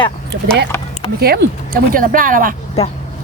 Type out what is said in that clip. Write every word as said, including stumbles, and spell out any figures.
จบไปเด้ไม่เค็มจะมึงเจอน้ำปลาแล้วปะ จ้ะ